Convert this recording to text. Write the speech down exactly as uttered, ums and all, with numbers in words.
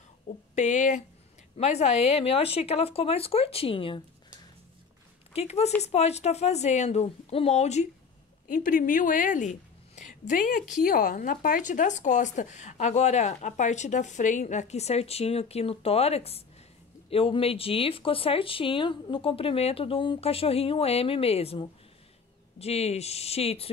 O P, mas a M eu achei que ela ficou mais curtinha. O que que vocês podem estar fazendo? O molde, imprimiu ele. Vem aqui, ó, na parte das costas. Agora, a parte da frente, aqui certinho, aqui no tórax, eu medi, ficou certinho no comprimento de um cachorrinho M mesmo, de Shih Tzu.